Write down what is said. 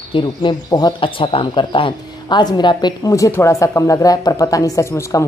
के रूप में बहुत अच्छा काम करता है। आज मेरा पेट मुझे थोड़ा सा कम लग रहा है, पर पता नहीं सचमुच कम।